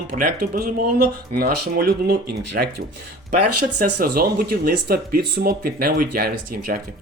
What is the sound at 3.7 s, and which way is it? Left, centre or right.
Speech, right.